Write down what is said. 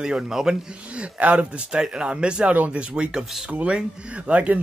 And Melbourne, out of the state, and I miss out on this week of schooling. Like in